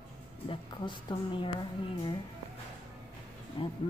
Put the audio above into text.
The customer here at.